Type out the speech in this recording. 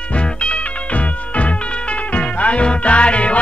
Kaĩ ũtarĩ.